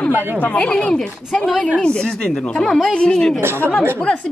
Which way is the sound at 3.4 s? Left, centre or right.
Right.